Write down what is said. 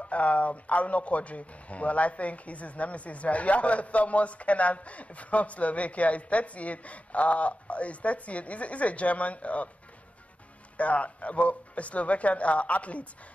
Aruna Quadri. Well, I think he's his nemesis, right? You have Thomas Kenan from Slovakia. He's 38. He's 38. He's a German, but a Slovakian athlete.